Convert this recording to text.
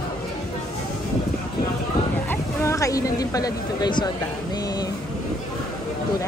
At may mga kainan din pala dito, guys. So, ang dami. Tuna.